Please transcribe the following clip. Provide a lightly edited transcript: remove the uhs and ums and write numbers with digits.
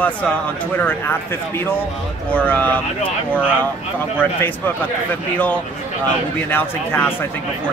Us on Twitter at @FifthBeatle, or we're at Facebook at The Fifth Beatle. We'll be announcing casts, I think, before